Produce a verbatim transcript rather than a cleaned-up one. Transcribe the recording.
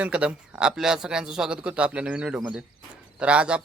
कदम आपल्या सगळ्यांचं स्वागत करतो आपल्या नवीन व्हिडिओमध्ये. तर आज.